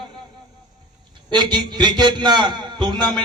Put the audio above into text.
એ ક્રિકેટના ટુર્નામેન્ટ.